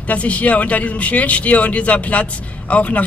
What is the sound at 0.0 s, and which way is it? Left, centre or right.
A man's voice, left.